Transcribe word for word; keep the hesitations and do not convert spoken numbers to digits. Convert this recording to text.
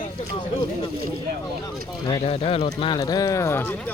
เด้อเด้อเด้อรถมาเลยเด้อ.